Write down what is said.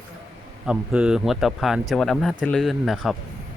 อำเภอหัวตะพานจังหวัดอำนาจเจริญนะครับ